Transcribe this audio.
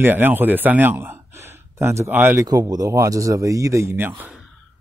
两辆或者三辆了。但这个 Ioniq 5的话，这是唯一的一辆。